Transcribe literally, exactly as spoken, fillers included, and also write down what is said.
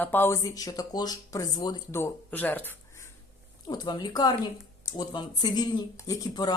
На паузі, що також призводить до жертв. От вам лікарні, от вам цивільні, які поранені.